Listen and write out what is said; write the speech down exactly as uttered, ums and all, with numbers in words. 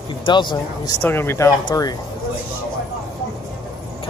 If he doesn't, he's still gonna be down three.